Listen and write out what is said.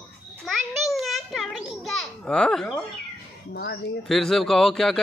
मार देंगे थोड़ी गए। हाँ? मार देंगे। फिर से कहो क्या।